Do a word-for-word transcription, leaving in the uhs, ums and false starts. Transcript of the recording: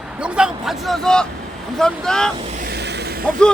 영상 봐주셔서 감사합니다. 밥순!